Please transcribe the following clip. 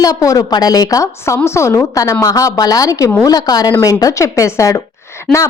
పోరు పడలేక సంసోను తన మహాబలానికి మూల కారణమేంటో చెప్పేశాడు. నా